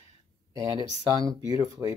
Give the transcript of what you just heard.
And it's sung beautifully